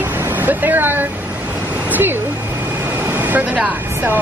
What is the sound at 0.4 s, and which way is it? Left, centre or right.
Speech, right.